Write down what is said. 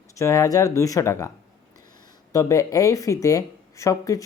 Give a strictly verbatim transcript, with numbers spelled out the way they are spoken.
ছয় হাজার দুইশো টাকা। তবে এই ফিতে সব কিছু।